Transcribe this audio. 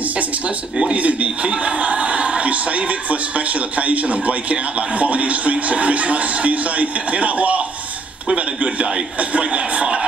It's exclusive. What do you do? Do you save it for a special occasion and break it out like Quality Streets at Christmas? Do you say, you know what? We've had a good day. Let's break that fire.